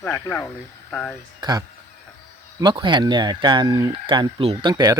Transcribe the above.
รากเน่าเลยตาย ครับ มะแขวนเนี่ยการปลูกตั้งแต่